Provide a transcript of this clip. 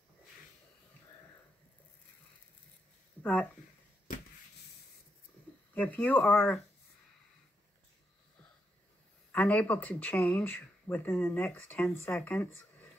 But if you are unable to change within the next 10 seconds,